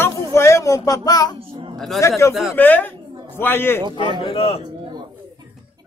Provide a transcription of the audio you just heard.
Quand vous voyez mon papa, c'est que vous me voyez.